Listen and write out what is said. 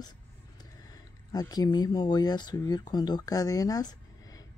Aquí mismo voy a subir con 2 cadenas.